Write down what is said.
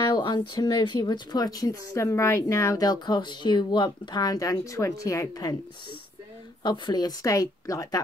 Now on Temu, if you were to purchase them right now, they'll cost you £1.28. Hopefully it stayed like that.